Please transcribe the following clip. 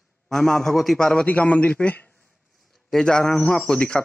मैं माँ भगवती पार्वती का मंदिर पे ले जा रहा हूँ, आपको दिखा।